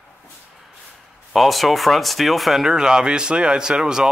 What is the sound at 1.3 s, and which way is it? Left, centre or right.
Speech, centre.